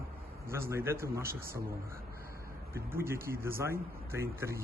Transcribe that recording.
Ви знайдете в наших салонах під будь-який дизайн та інтер'єр.